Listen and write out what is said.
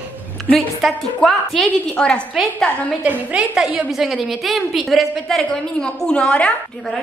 Lui, statti qua, siediti, ora aspetta, non mettermi fretta, io ho bisogno dei miei tempi. Dovrei aspettare come minimo un'ora. Preparo.